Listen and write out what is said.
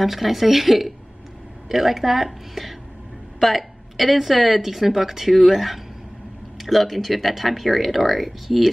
Can I say it like that? But it is a decent book to look into at that time period, or he